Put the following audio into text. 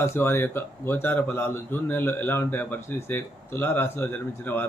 రాశి వారి యొక్క గోచార ఫలాలు జూన్ నెలలో ఎలా ఉంటాయో పరిశీలిస్తే తులారాశిలో జన్మించిన వారు.